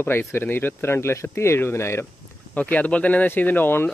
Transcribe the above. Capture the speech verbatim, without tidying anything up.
Price വരുന്നത് ഇരുപത്തിരണ്ട് ലക്ഷത്തി എഴുപതിനായിരം. ഓക്കെ, അതുപോലെ തന്നെ വെച്ചാൽ ഇതിന്റെ ഓൺ.